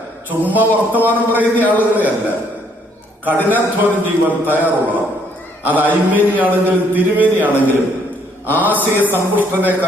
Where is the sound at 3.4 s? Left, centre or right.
Right.